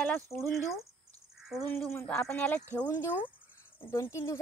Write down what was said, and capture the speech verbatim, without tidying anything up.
याला सोडून देऊ, सोडून देऊ म्हणतो आपण, याला ठेवून देऊ दोन तीन दिवस.